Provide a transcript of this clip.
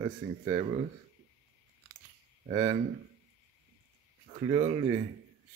Dressing tables and clearly.